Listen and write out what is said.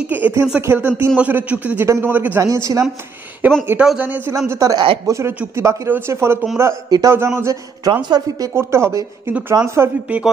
এথেন্সে খেলতেন 3 বছরের চুক্তিতে, যেটা আমি তোমাদেরকে জানিয়েছিলাম, এবং এটাও জানিয়েছিলাম যে তার 1 বছরের চুক্তি বাকি রয়েছে। ফলে তোমরা এটাও জানো যে ট্রান্সফার ফি পে করতে হবে, কিন্তু ট্রান্সফার ফি পে